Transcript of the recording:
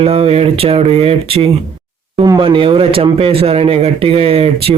ఏడ్చాడు. ఏడ్చి కుటుంబాన్ని ఎవరో చంపేశారని గట్టిగా ఏడ్చి.